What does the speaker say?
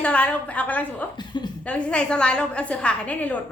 สาวหลายลงไปเอา กำลังสิ โอ๊ะ กำลังสิใส่สาวหลายลงไปเอาเสื้อผ้าให้แน่ในรถ